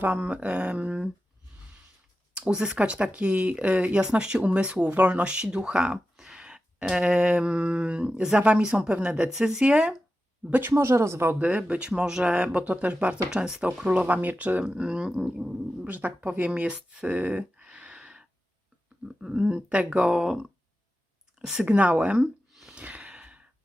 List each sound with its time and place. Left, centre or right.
0.0 s speech: right
2.3 s speech: centre
10.6 s speech: right
11.3 s speech: right
14.6 s speech: centre
15.9 s speech: right
16.5 s a sound: centre
19.0 s speech: centre
21.3 s a sound: centre
21.6 s speech: right
22.7 s gasp: right